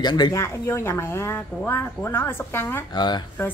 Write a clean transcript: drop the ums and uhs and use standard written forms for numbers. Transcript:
Dẫn đi. Dạ em vô nhà mẹ của nó ở Sóc Trăng á. Rồi.